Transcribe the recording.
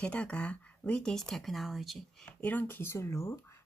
게다가 with this technology, 이런 기술로.